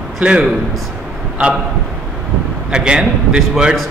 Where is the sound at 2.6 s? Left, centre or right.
Centre.